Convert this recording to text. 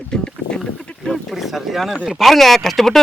எப்படி சரியானது. பாருங்க, கஷ்டப்பட்டு.